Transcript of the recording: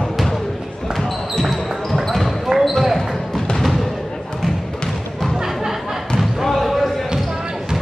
Take the ball back.